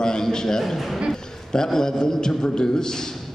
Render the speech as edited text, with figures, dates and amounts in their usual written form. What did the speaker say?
Drying shed. That led them to produce.